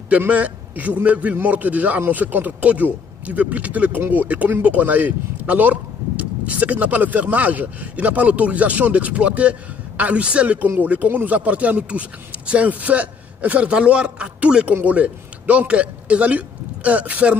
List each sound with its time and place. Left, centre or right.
0.3 s a man's voice: centre